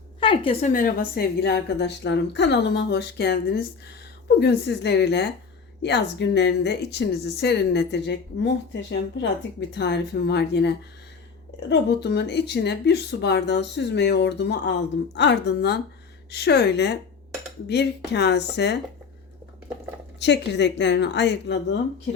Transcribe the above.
Herkese merhaba sevgili arkadaşlarım. Kanalıma hoş geldiniz. Bugün sizler ile yaz günlerinde içinizi serinletecek muhteşem pratik bir tarifim var yine. Robotumun içine bir su bardağı süzme yoğurdumu aldım. Ardından şöyle bir kase çekirdeklerini ayıkladığım kiraz.